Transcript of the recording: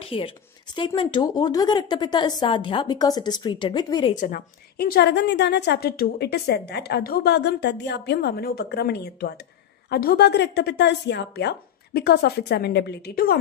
Here. Statement 2, Urdhvaga Raktapitta is sadhya because it is treated with Virechana. In Charaka Nidana chapter 2, it is said that Adhobhagam Tadyapyam Vamana Upakramaniyatvat. Adhobhaga Raktapitta is yapya because of its amendability to